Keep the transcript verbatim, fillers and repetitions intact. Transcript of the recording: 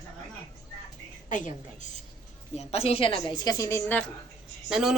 Ayan guys. Yan, pasensya na guys kasi na, nanonood.